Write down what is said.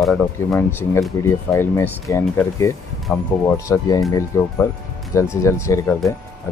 सारा document single PDF file में scan करके हमको व्हाट्सएप या ईमेल के ऊपर जल्द से जल्द शेयर कर दें।